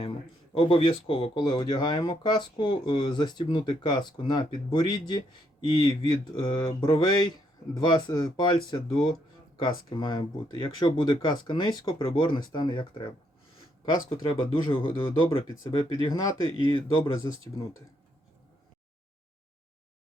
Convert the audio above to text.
Обов'язково, коли одягаємо каску, застібнути каску на підборідді і від бровей два пальця до каски має бути. Якщо буде каска низько, прибор не стане як треба. Каску треба дуже добре під себе підігнати і добре застібнути.